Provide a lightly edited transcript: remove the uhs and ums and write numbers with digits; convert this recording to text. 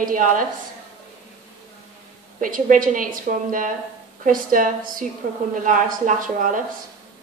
Radialis, which originates from the crista supracondylaris lateralis.